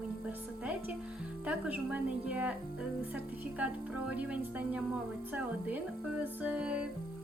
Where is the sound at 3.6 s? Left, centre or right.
Centre.